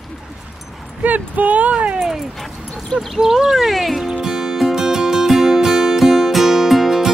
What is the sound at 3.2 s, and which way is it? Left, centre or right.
Speech, centre.